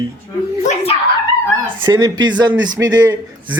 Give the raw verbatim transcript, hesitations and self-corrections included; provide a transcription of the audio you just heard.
Senin pizzanın ismi de.